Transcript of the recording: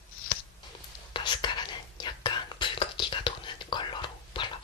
마스카라는 약간 붉은기가 도는 컬러로 발라볼게요.